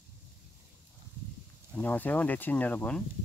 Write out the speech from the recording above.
안녕하세요, 네티즌 여러분.